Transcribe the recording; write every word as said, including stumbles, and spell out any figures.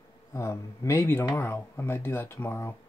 Um, maybe tomorrow. I might do that tomorrow.